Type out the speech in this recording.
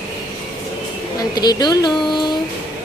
Antri dulu.